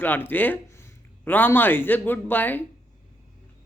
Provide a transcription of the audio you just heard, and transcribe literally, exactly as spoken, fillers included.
మాట్లాడితే Rama is a good boy.